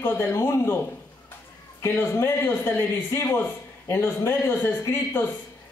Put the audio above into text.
Del mundo, que los medios televisivos, en los medios escritos.